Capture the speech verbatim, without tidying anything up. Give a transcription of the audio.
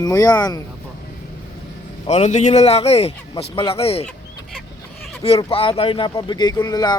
Mo yan. Opo. O, nandun yung lalaki. Mas malaki. Pure pa ata yung napabigay kong lalaki.